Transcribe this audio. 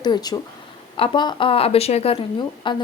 വെച്ചു. അപ്പോൾ അഭിഷേക് അറിഞ്ഞു.